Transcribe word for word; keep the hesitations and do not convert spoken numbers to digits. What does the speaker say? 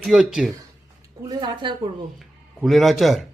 কি হচ্ছে? কুলের আচার করব। কুলের আচার?